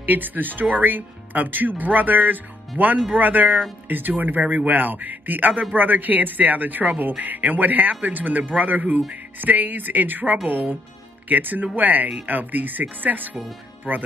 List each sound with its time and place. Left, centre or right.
0.0 s a man's voice: right